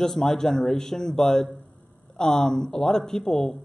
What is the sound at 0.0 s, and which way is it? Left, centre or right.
Speech, centre.